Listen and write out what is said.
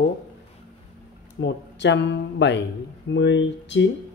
179.